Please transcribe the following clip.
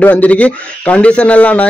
வந்திருக்கு. கண்டிஷன் எல்லாம்.